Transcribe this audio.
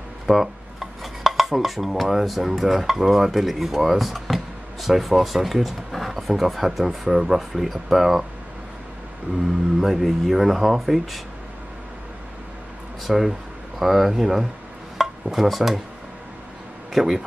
But function wise and reliability wise, so far so good. I think I've had them for roughly about maybe a year and a half each. So, you know, what can I say? Get what you